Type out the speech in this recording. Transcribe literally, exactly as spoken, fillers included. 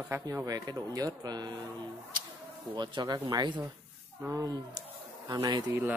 Khác nhau về cái độ nhớt và của cho các máy thôi. Nó hàng này thì là.